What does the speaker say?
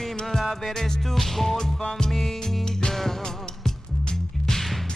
Love, it is too cold for me, girl.